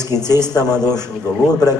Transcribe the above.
Cestama došao do Ludbrega.